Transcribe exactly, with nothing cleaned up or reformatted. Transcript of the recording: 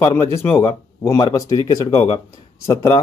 Formula जिसमें होगा वो हमारे पास स्टीरिक एसिड का होगा सत्रह।